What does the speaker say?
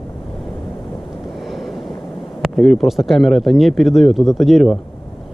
Я говорю, просто камера это не передает. Вот это дерево.